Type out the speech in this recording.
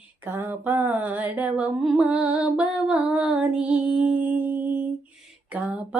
కాపాడవమ్మా Bhavani.